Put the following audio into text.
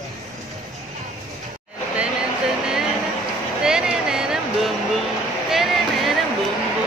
Boom, boom. Boom, boom.